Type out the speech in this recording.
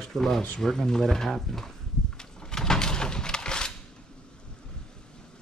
Extra love, so we're going to let it happen.